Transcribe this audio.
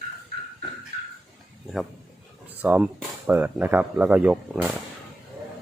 นะครับ ซ้อมเปิดนะครับ แล้วก็ยกนะ